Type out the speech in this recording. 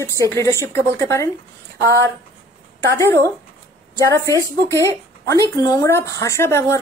State লিডারশিপকে বলতে পারেন। আর তাদেরও যারা ফেসবুকে অনেক নোংরা ভাষা ব্যবহার।